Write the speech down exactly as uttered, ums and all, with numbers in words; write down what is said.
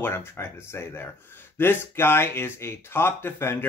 What I'm trying to say there. This guy is a top defender.